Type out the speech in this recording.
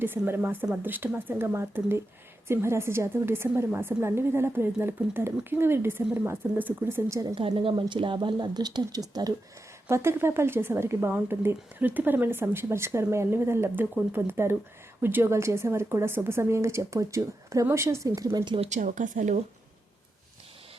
December మాసం అదృష్ట మాసంగా మారుతుంది. సింహరాశి జాతకులు డిసెంబర్ మాసంలో అన్ని విధాల ప్రయోజనాలు పొందుతారు. ముఖ్యంగా వీరు డిసెంబర్ మాసంలో శుక్రుడు సంచారం కారణంగా మంచి లాభాలను, అదృష్టాన్ని చూస్తారు. వర్తక వ్యాపారాలు చేసేవారికి బాగుంటుంది. వృత్తిపరమైన సమస్య పరిష్కారమై అన్ని విధాల లబ్ధి పొందుతారు. ఉద్యోగాలు చేసేవారికి కూడా శుభ సమయంగా చెప్పవచ్చు. ప్రమోషన్స్, ఇంక్రిమెంట్లు వచ్చే అవకాశాలు.